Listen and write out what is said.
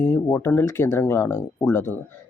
വോട്ടെണ്ണൽ കേന്ദ്രങ്ങളാണ് ഉള്ളത്.